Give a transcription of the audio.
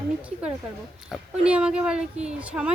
আমি কি করে করবো? উনি আমাকে বলে কি সময়।